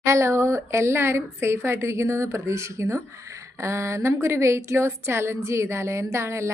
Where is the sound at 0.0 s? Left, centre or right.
Right.